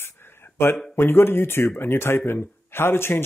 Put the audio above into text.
But when you go to YouTube and you type in how to change